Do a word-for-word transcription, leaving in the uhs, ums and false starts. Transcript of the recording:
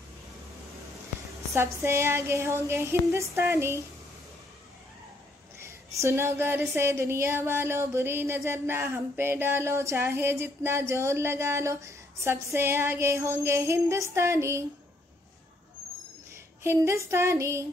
सबसे आगे होंगे हिंदुस्तानी। सुनो गौर से दुनिया वालों, बुरी नजर ना हम पे डालो, चाहे जितना जोर लगा लो, सबसे आगे होंगे हिंदुस्तानी, हिंदुस्तानी।